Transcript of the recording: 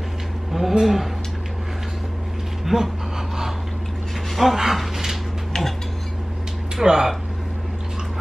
うまっ。あ。